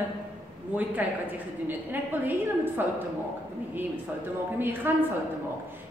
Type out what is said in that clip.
Mooi kyk wat jy gedoen het. En ek wil hê julle moet foute maak. Ek wil nie hê jy moet foute maak nie, maar jy gaan foute maak.